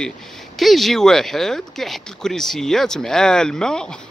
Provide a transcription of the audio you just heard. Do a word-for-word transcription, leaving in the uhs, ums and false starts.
كيجي واحد كيحط الكريسيات مع الماء.